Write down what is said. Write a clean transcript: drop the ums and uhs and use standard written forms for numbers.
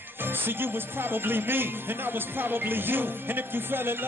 So you was probably me, and I was probably you. And if you fell in love.